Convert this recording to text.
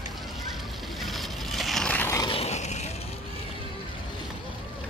(no speech)